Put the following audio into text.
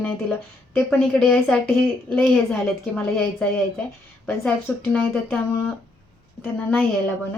नाही दिलं. ते पण इकडे यायसाठी लय हे झालेत की मला यायचं आहे यायचं आहे, पण साहेब सुट्टी नाही तर त्यामुळं त्यांना नाही यायला बनत.